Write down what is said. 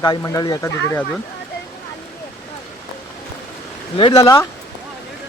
काही मंडळी येतात तिकडे अजून. लेट झाला.